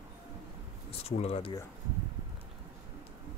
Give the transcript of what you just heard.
Screw लगा दिया।